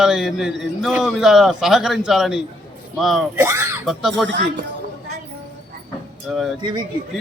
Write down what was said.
ఎన్నో విధాల సహకరించాలని మా భక్తకోటికి టీవీకి.